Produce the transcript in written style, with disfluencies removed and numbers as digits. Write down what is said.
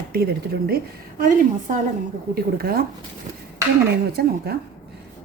Cut ചെയ്തെടുത്തിട്ടുണ്ട്. അതിൽ മസാല നമുക്ക് കൂട്ടി കൊടുക്കാം. എങ്ങനെയെന്ന് വെച്ചാൽ നോക്കാം.